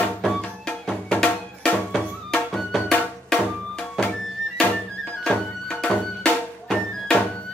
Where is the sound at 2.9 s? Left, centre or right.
Centre.